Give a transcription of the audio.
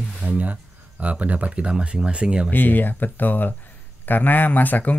Hanya pendapat kita masing-masing ya Mas. Iya, betul. Karena Mas Agung